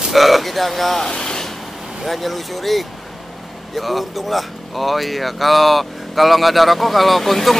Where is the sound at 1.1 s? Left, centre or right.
Left.